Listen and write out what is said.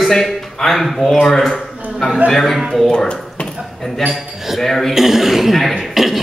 Say, "I'm bored. I'm very bored." And that's very, very negative.